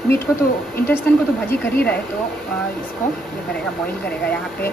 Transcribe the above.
Meet को तो, intestine को तो भाजी कर ही रहा है, तो इसको ये करेगा, बॉईल करेगा यहाँ पे।